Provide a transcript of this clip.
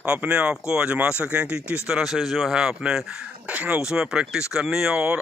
अपने आप को आजमा सकें कि किस तरह से जो है अपने उसमें प्रैक्टिस करनी है। और।